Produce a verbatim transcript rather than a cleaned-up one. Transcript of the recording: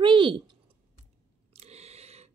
Three.